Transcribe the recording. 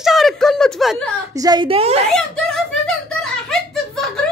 شعرك كله اتفك. جيداء. هي بترقص لازم ترقع حتة.